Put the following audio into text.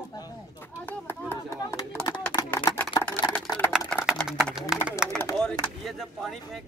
और ये जब पानी फेंक।